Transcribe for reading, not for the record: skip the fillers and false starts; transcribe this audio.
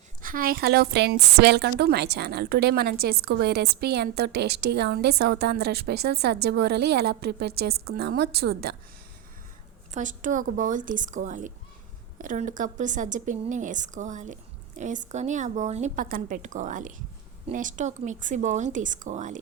Hi hello friends, welcome to my channel. Today మనం చేసుకోబోయే recipe ఎంతో టేస్టీగా ఉండే సౌత్ ఆంధ్ర స్పెషల్ సజ్జ బూరెలు ఎలా ప్రిపేర్ చేసుకుందామో చూద్దాం. ఫస్ట్ ఒక బౌల్ తీసుకోవాలి. 2 కప్పులు సజ్జ పిండిని వేసుకోవాలి. వేసుకొని ఆ బౌల్ని పక్కన పెట్టుకోవాలి. నెక్స్ట్ ఒక మిక్సీ బౌల్ని తీసుకోవాలి.